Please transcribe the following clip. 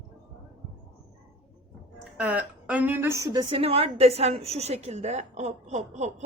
Önlüğünde şu deseni var. Desen şu şekilde. Hop hop hop.